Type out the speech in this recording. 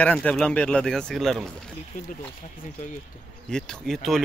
Garantiya bilan beriladigan sigirlarimizda. To'ldirdi, 8-oyga o'tdi. 7 oylik.